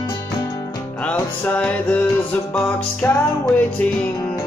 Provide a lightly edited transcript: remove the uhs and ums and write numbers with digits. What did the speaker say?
Outside there's a boxcar waiting.